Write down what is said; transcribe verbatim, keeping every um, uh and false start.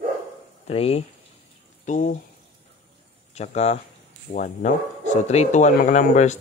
three, two, tsaka one, no? So three, two, one mga numbers.